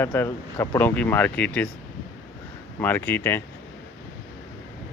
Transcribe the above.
ज़्यादातर कपड़ों की मार्केट है।